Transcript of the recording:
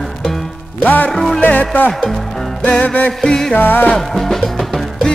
La ruleta debe girar.